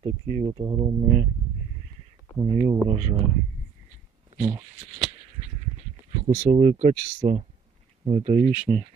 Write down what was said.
Такие вот огромные у нее урожаи. Вкусовые качества у этой вишни.